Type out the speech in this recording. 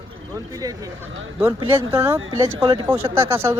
दोन पिले. दोन पिले आहेत मित्रांनो. पिल्याची क्वालिटी पाहू शकता. कसा.